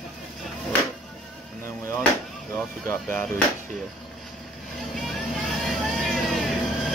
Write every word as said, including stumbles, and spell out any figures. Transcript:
And then we also, we also got batteries here.